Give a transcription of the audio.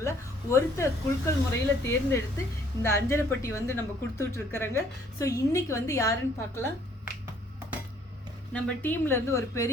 ஒருத்தர் குலுக்கல் முறையில் தேர்ந்தெடுத்து இந்த அஞ்சரைப்பட்டி வந்து நம்ம கொடுத்துட்டு இருக்கிறோங்க. ஸோ இன்னைக்கு வந்து யாருன்னு பார்க்கலாம். நம்ம டீம்ல இருந்து ஒரு பெரிய